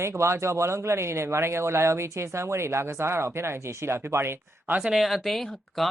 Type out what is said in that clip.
ကမ္ဘာကျော်ဘောလုံးကလပ်တွေအနေနဲ့မြန်မာနိုင်ငံကိုလာရောက်ပြီးခြေစမ်းပွဲတွေလာကစားတာတော့ဖြစ်နိုင်ခြေရှိတာဖြစ်ပါတယ်။အာဆင်နယ်အသင်းက